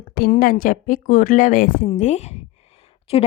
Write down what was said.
తిండి అని చెప్పి కూరలో వేసింది. చూడండి.